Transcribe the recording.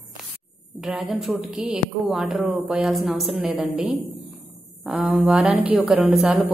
Dragon ఫ్రూట్కి ఎక్కువ water పోయాల్సిన అవసరం లేదండి. వారానికి ఒక 2 సార్లు.